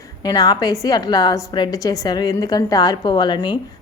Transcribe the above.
నేను ఆపేసి అట్లా స్ప్రెడ్ చేశాను, ఎందుకంటే ఆరిపోవాలని.